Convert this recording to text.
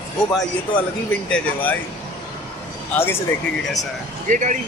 ओ भाई ये तो अलग ही विंटेज है भाई, आगे से देखेंगे कैसा है। ये गाड़ी।